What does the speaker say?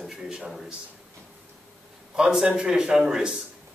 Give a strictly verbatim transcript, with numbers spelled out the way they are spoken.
Concentration risk. Concentration risk.